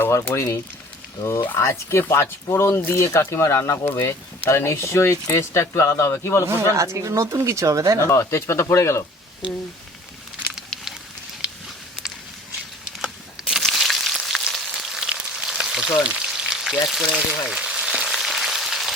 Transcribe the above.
ব্যবহার করিনি। তো আজকে পাঁচফোড়ন দিয়ে কাকিমা রান্না করবে, তাহলে নিশ্চয়ই টেস্টটা একটু আলাদা হবে, কি বলো প্রশান্ত? আজকে একটু নতুন কিছু হবে, তাই না? ও, তেজপাতা পড়ে গেল। প্রশান্ত, পেঁয়াজ পড়ে গেছে ভাই।